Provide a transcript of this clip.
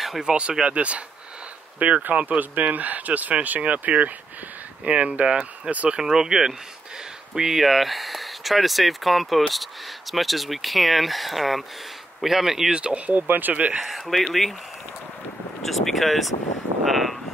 We've also got this bigger compost bin just finishing up here, and it's looking real good. We try to save compost as much as we can. We haven't used a whole bunch of it lately just because